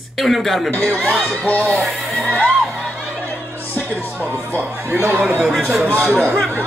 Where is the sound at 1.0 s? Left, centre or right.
Centre.